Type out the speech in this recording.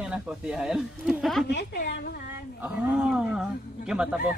En las costillas a él. No, este le vamos a dar. Ah, ¿y qué mata vos?